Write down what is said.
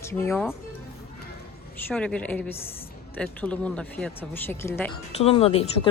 Gerekmiyor. Şöyle bir elbise tulumun da fiyatı bu şekilde. Tulum da değil, çok.